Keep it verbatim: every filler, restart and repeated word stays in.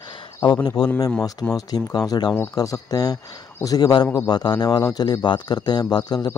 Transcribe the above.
अब अपने फ़ोन में मस्त मस्त थीम कहाँ से डाउनलोड कर सकते हैं उसी के बारे में आपको बताने वाला हूँ। चलिए बात करते हैं। बात करने से।